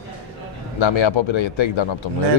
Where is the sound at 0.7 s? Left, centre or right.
Left.